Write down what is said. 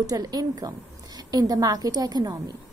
Total income in the market economy.